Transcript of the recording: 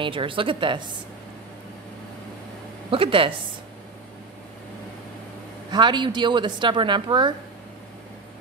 Majors. Look at this. Look at this. How do you deal with a stubborn emperor?